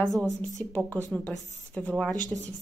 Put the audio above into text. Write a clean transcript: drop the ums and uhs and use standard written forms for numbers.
Казала съм си по-късно през февруари ще си